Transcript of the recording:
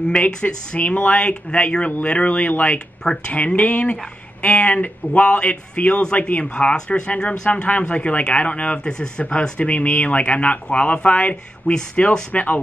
Makes it seem like that you're literally like pretending. Yeah. And while it feels like the imposter syndrome sometimes, like you're like, I don't know if this is supposed to be me and like I'm not qualified, we still spent a